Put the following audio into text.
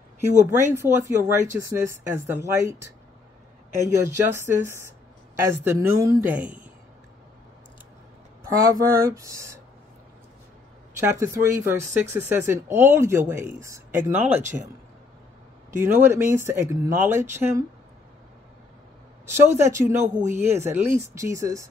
He will bring forth your righteousness as the light and your justice as the noonday. Proverbs chapter 3, verse 6, it says, in all your ways, acknowledge him. Do you know what it means to acknowledge him? Show that you know who he is. At least Jesus.